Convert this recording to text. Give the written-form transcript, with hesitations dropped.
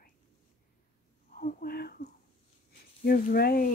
Oh, wow. You're right.